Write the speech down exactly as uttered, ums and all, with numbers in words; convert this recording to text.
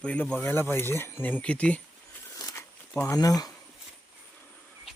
पहिलं बघायला पाहिजे नेमकी ती पानं.